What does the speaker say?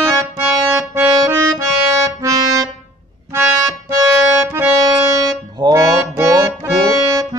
ভ ব খো।